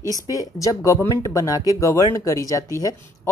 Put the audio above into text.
इस पे जब गवर्नमेंट बना के गवर्न करी जाती है।